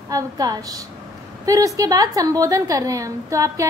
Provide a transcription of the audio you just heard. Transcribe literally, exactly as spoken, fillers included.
अवकाश। फिर उसके बाद संबोधन कर रहे हैं हम, तो आप क्या